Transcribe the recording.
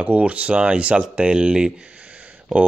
Corsa, i saltelli o